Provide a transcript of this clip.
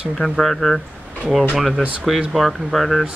Converter or one of the squeeze bar converters.